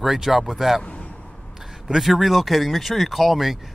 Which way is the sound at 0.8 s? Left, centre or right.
Left.